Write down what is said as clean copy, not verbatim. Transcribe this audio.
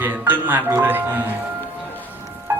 ตึงมากดูเลย